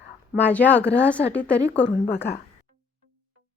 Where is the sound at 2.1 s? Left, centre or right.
Left.